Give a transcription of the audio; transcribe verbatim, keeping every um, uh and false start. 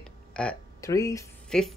At three fifty.